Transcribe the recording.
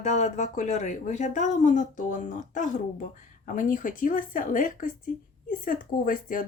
Дала два кольори, виглядало монотонно та грубо, а мені хотілося легкості і святковості.